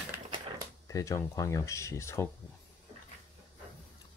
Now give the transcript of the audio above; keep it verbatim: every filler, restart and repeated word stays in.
대전광역시 서구.